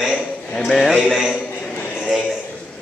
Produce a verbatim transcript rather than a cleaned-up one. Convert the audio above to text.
Amen. Amen. And amen.